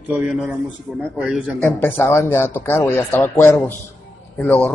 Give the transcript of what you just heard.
Todavía no era músico, ¿no? O ellos ya andaban. Empezaban ya a tocar, güey, ya estaba Cuervos. Y luego.